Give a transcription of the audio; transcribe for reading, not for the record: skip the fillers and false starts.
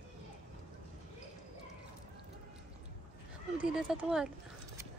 وليداتها طوال.